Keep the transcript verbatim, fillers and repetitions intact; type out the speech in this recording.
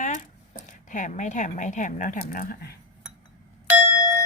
แถมไม่แถมไม่แถมเนาะแถมเนาะอ่ะ